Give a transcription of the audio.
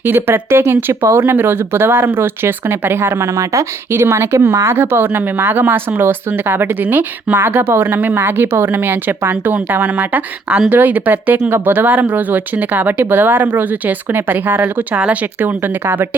ఇది ప్రత్యేకించి పౌర్ణమి రోజు బుధవారం రోజు చేసుకునే పరిహారం అనమాట. ఇది మనకి మాఘ పౌర్ణమి, మాఘమాసంలో వస్తుంది కాబట్టి దీన్ని మాఘ పౌర్ణమి, మాఘీ పౌర్ణమి అని చెప్పి అంటూ ఉంటామన్నమాట. అందులో ఇది ప్రత్యేకంగా బుధవారం రోజు వచ్చింది కాబట్టి బుధవారం రోజు చేసుకునే పరిహారాలకు చాలా శక్తి ఉంటుంది కాబట్టి.